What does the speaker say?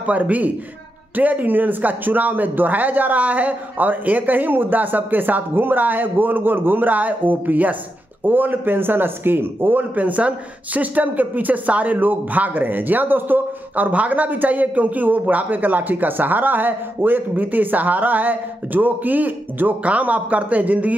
पर भी trade unions का चुनाव में दोहराया जा रहा है और एक ही मुद्दा सबके साथ घूम रहा है, गोल गोल घूम रहा है, OPS, old pension scheme, old pension system के पीछे सारे लोग भाग रहे हैं। जी हाँ दोस्तों, और भागना भी चाहिए क्योंकि वो बुढ़ापे के लाठी का सहारा है, वो एक वित्तीय सहारा है जो कि जो काम आप करते हैं जिंदगी।